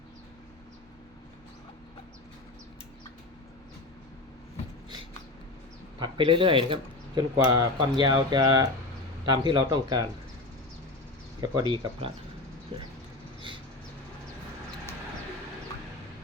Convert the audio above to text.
ผัดไปเรื่อยๆนะครับ จนกว่าความยาวจะตามที่เราต้องการ จะพอดีกับพระ